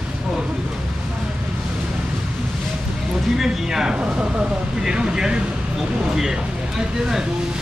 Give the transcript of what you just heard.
无钱免钱啊，一点拢钱你无付钱。哎，这乃无。